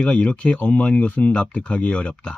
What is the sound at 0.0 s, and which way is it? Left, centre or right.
Speech, left.